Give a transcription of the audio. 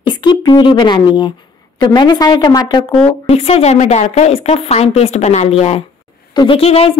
इसकी प्यूरी बनानी है। तो मैंने सारे टमाटर को मिक्सर जार में डालकर इसका फाइन पेस्ट बना लिया है। तो देखिए गाइस,